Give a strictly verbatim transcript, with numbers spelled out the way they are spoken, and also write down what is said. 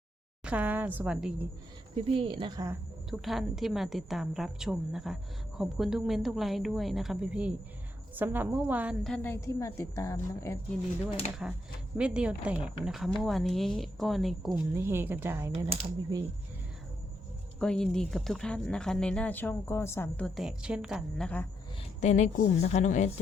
ค่ะสวัสดีพี่ๆนะคะ ทุกท่านที่มาติดตามรับชมนะคะ ขอบคุณทุกเม้นท์ทุกไลค์ด้วยนะคะพี่ๆสำหรับเมื่อวานท่านใดที่มาติดตามน้องแอดยินดีด้วยนะคะ เม็ดเดียวแตกนะคะ เมื่อวานนี้ก็ในกลุ่มนี่เฮกระจายเลยนะคะพี่ๆก็ยินดีกับทุกท่านนะคะ ในหน้าช่องก็สามตัวแตกเช่นกันนะคะ แต่ในกลุ่มนะคะน้องแอด